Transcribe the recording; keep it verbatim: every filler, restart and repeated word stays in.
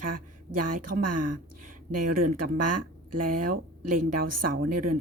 คะย้ายเข้ามา ในเรือนกัมมะแล้วเล็งดาวเสาร์ในเรือน